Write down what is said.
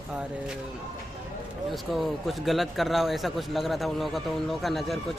और उसको कुछ गलत कर रहा हो ऐसा कुछ लग रहा था उन लोगों का, तो उन लोगों का नज़र कुछ।